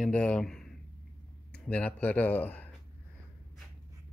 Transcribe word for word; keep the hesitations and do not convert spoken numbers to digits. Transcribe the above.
And uh, then I put a.